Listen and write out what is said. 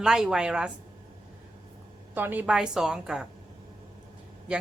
ไล่ไวรัส ตอนนี้บ่าย 2 กะ